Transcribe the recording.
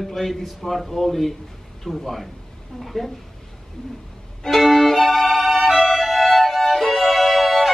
Play this part only two line. Okay?